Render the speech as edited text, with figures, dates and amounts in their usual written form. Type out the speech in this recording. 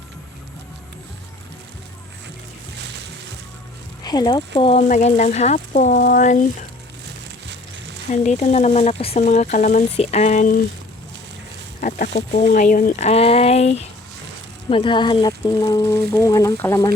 Hello po, magandang hapon. Nandito na naman ako sa mga kalamansian. At ako po ngayon ay maghahanap ng bunga ng kalamansi.